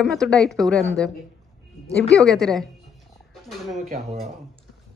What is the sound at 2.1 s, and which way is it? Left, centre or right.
Speech, centre.